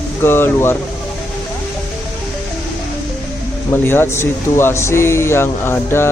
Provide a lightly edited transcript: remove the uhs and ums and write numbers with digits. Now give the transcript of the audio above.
Keluar melihat situasi yang ada.